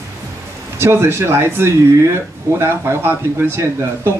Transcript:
秋子是来自于湖南怀化贫困县的洞。